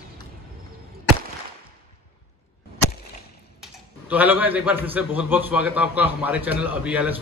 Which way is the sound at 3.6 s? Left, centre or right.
Centre.